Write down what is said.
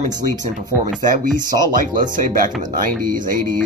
Leaps in performance that we saw, like, let's say back in the 90s, 80s,